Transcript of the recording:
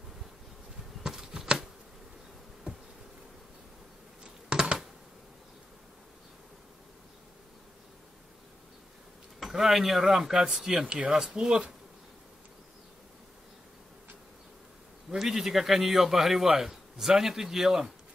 Крайняя рамка от стенки расплод. Вы видите, как они ее обогревают. Заняты делом.